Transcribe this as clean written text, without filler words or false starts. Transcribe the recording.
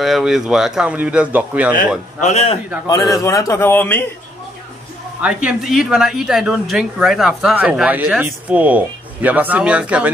Airways, boy. I can't believe there's duckery and gone. All they just wanna talk about me? I came to eat. When I eat, I don't drink right after. I So why you digest. eat for? You ever see me and Kevin?